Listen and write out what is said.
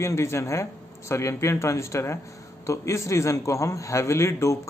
Reason है, sorry NPN transistor है, तो इस रीजन को हम हैवीली डोप।